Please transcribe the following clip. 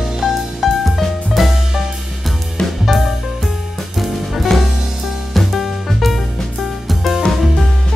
(no speech)